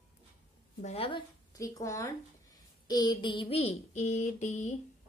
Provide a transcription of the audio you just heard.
બરાબર? ત્રિકોણ ADB, AD.